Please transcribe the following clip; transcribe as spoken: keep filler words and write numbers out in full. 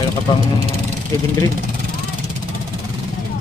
Meron ka pang siling green.